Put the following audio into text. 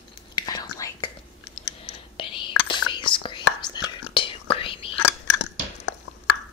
I don't like any face creams that are too creamy.